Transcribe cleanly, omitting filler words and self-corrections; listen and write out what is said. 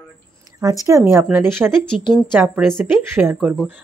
আজকে আমি আপনাদের সাথে চিকেন চাপ রেসিপি শেয়ার করব।